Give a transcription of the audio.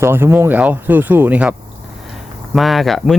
2 ชั่วโมงก็เอา สู้ๆ นี่ครับ มากะมื้อ